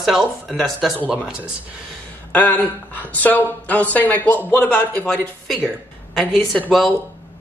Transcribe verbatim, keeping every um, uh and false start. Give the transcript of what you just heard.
Myself, and that's that's all that matters. Um, so I was saying like, well, what about if I did figure? And he said, well,